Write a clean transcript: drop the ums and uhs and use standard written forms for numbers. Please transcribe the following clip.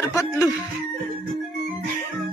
Patlu.